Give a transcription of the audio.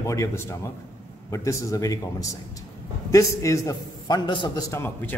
Body of the stomach, but this is a very common site. This is the fundus of the stomach, which